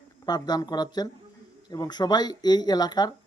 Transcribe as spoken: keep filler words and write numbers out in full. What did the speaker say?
পাঠদান করাচ্ছেন এবং সবাই এই এলাকার।